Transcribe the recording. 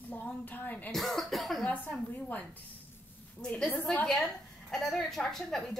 Long time. And the last time we went. Wait, this is again another attraction that we